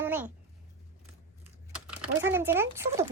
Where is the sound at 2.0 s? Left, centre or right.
Centre.